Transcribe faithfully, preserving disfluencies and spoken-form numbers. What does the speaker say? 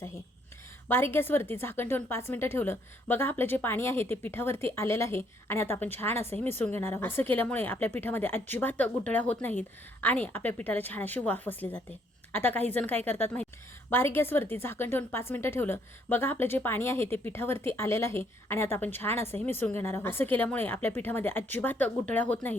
आहे. बारीक गॅसवरती झाकण ठेवून पाच मिनिटं ठेवलं. बघा, आपलं जे पाणी आहे ते पिठावरती आलेलं आहे आणि आता आपण छान असं हे मिसळून घेणार आहोत. असं केल्यामुळे आपल्या पिठामध्ये अजिबात गुठळ्या होत नाहीत आणि आपल्या पिठाला छान अशी वाफ बसली जाते. आता काही जण काय करतात माहिती, बारीक गॅसवरती झाकण ठेवून पाच मिनिटं ठेवलं. बघा, आपलं जे पाणी आहे ते पिठावरती आलेलं आहे आणि आता आपण छान असं हे मिसळून घेणार आहोत. असं केल्यामुळे आपल्या पिठामध्ये अजिबात गुठळ्या होत नाही.